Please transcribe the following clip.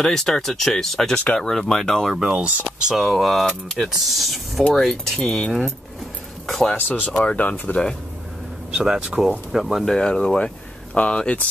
Today starts at Chase. I just got rid of my dollar bills. So it's 4:18. Classes are done for the day. So that's cool. Got Monday out of the way. It's